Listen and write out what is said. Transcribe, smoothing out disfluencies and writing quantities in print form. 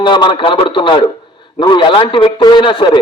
మనకు కనబడుతున్నాడు. నువ్వు ఎలాంటి వ్యక్తి అయినా సరే.